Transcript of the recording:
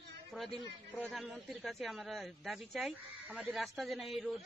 প্রধানমন্ত্রীর কাছে আমরা দাবি চাই, আমাদের রাস্তা যেন এই রোড।